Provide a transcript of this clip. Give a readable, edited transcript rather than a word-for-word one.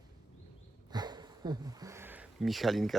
Michalinka.